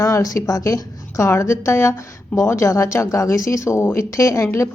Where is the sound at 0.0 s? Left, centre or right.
Left.